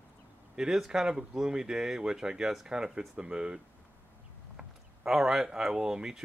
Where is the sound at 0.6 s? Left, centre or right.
Centre.